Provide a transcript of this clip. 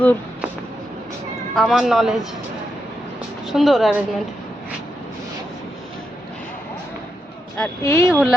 আমার নলেজ, সুন্দর অ্যারেঞ্জমেন্ট। আর এই হলো।